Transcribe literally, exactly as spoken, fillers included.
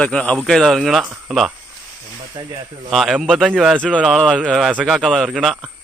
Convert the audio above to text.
അബുക്ക ഇതാ ഇറങ്ങണ കണ്ടാ. ആ, എൺപത്തഞ്ച് വയസ്സുള്ള ഒരാളെ വയസ്സക്കാക്കതാ ഇറങ്ങണ.